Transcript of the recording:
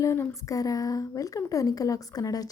Hello, ನಮಸ್ಕಾರ. Welcome to Anika vlogs Kannada.